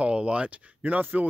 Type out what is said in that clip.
A lot. You're not filled